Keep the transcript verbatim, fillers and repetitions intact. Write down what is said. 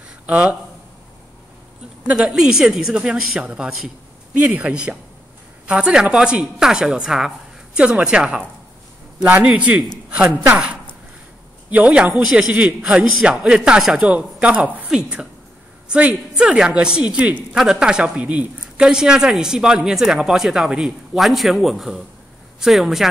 而那个粒线体是个非常小的胞器，粒线体很小。好，这两个胞器大小有差，就这么恰好。蓝绿菌很大，有氧呼吸的细菌很小，而且大小就刚好 fit。所以这两个细菌它的大小比例跟现在在你细胞里面这两个胞器的大小比例完全吻合。所以我们现在。